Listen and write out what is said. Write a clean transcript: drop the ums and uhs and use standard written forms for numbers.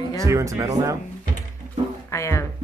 So you into metal now? I am.